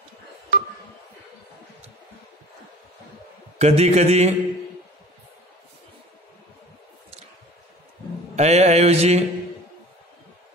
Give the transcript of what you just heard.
कधी कधी ऐऐवजी.